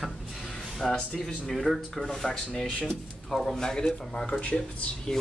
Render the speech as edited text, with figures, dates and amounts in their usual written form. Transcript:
Steve is neutered, current on vaccination, heartworm negative and microchipped. He